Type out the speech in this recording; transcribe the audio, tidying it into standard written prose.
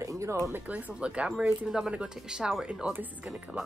And you know, make like some little glamorous, even though I'm gonna go take a shower and all this is gonna come out.